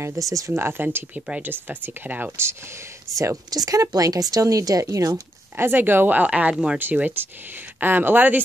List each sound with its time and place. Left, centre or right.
0.2 s speech: right
0.5 s speech: right
0.8 s speech: right
3.1 s speech: centre
3.4 s speech: right
5.6 s speech: right